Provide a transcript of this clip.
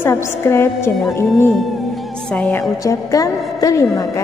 Subscribe channel ini. Saya ucapkan terima kasih.